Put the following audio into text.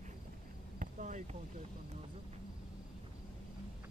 Daha iyi kontrol etmem lazım.